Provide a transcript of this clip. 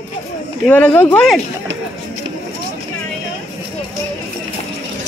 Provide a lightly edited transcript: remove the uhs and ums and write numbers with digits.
You wanna go? Go ahead.